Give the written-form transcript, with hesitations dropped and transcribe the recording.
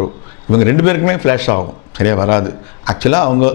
இவங்க ரெண்டு பேருக்குமே ஃப்ளாஷ் ஆகும், சரியாக வராது. ஆக்சுவலாக அவங்க.